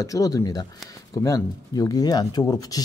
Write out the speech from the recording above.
줄어듭니다. 그러면 여기 안쪽으로 붙이시면.